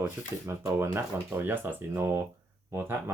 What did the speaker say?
jutimanto vaṇṇavanto yasassino, modamānā